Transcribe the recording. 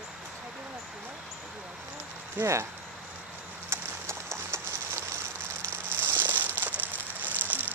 Yeah.